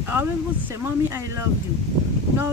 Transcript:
I always would say, Mommy, I love you. Now